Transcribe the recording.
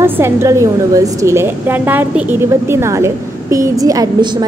Central യൂണിവേഴ്സിറ്റിയിലെ 2024 PG അഡ്മിഷനുമായി.